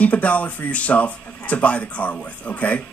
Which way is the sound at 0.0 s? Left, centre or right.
Left.